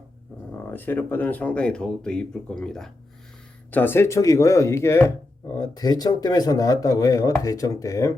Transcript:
세력 받으면 상당히 더욱더 이쁠 겁니다. 자, 세척이고요. 이게 대청댐에서 나왔다고 해요. 대청댐.